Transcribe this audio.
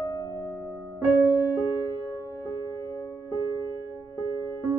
(no speech)